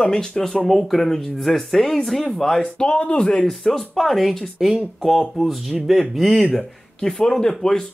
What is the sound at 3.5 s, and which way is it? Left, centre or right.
Speech, centre.